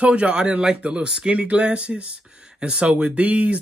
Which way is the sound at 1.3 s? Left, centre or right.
Right.